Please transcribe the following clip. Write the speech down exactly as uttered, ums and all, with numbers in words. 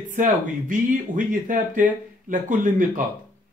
تساوي V وهي ثابتة لكل النقاط.